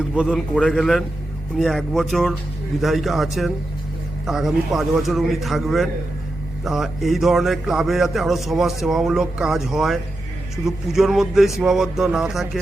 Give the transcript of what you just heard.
উদ্বোধন করে গেলেন। উনি এক বছর বিধায়িকা আছেন, তা আগামী 5 বছর উনি থাকবেন। তা এই ধরনের ক্লাবে যাতে আরও সমাজ সেবামূলক কাজ হয়, শুধু পুজোর মধ্যেই সীমাবদ্ধ না থাকে।